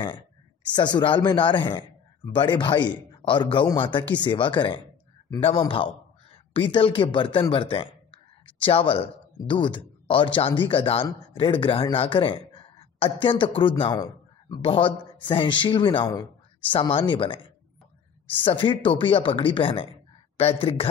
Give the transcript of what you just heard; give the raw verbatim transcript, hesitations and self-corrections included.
ससुराल में ना रहें, बड़े भाई और गौ माता की सेवा करें। नवम भाव, पीतल के बर्तन बरतें। चावल, दूध और चांदी का दान ऋण ग्रहण ना करें। अत्यंत क्रुद्ध ना हो, बहुत सहनशील भी ना हो, सामान्य बने। सफेद टोपी या पगड़ी पहने। पैतृक घर।